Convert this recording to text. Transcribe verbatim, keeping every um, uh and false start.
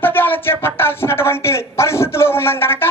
కర్తవ్యాలు చేపట్టాల్సినటువంటి పరిస్థితిలో ఉన్నాం కనుక.